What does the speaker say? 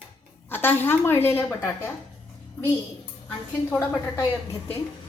आता ह्या मळलेल्या बटाट्यात मी आणखीन थोडा बटाटा यात घेते.